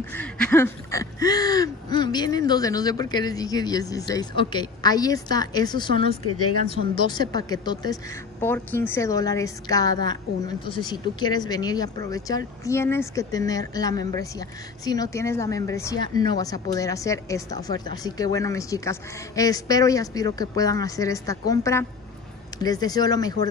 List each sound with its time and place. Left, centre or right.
0.1 s speech: centre
6.2 s speech: left
6.7 s speech: centre